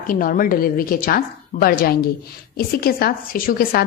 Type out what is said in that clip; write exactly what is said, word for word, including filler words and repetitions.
आपकी normal delivery के chance बढ़ जाएंगे। इसी के साथ शिशु के साथ।